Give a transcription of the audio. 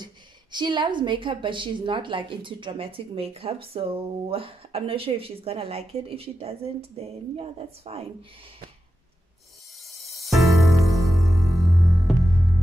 She loves makeup, but she's not like into dramatic makeup, so I'm not sure if she's gonna like it. If she doesn't, then yeah, that's fine.